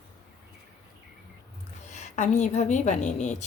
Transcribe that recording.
আমি এভাবেই বানিয়ে নিয়েছি।